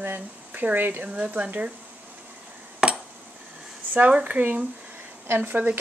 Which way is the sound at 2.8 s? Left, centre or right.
Centre.